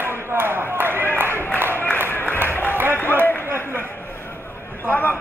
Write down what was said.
Kädet ylös, kädet ylös.